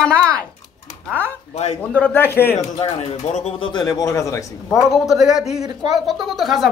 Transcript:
নাই। হ্যাঁ বন্ধুরা দেখেন, জায়গা নাই, বড় কবুতর তো এলে বড় খাঁচা রাখছি। বড় কবুতর দেখে কত কত খাঁচা।